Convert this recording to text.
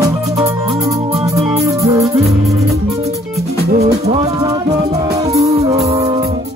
Olúwa ní tèmi, kò sọ́tà tó lè dúró.